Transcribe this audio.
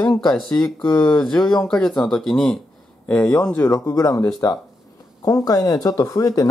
前回飼育14ヶ月の時に、46g でした。今回ね、ちょっと増えて。